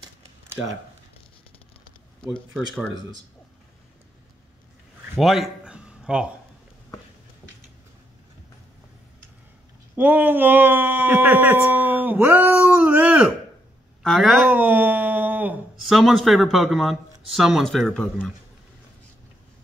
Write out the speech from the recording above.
Dad, what first card is this? White. Oh. Wooloo! It's Wooloo! I got Wooloo. Someone's favorite Pokemon. Someone's favorite Pokemon.